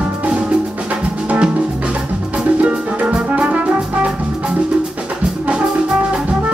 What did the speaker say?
(no speech)